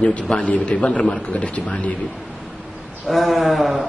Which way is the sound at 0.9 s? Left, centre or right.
Centre.